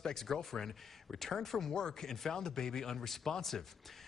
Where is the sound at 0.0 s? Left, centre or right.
Centre.